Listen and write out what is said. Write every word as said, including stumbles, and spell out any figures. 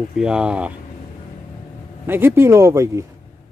Rupiah. Nah, iki pilo apa iki?